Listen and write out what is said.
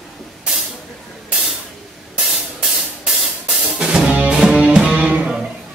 (no speech)